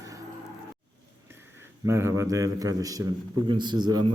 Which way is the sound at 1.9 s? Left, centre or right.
Centre.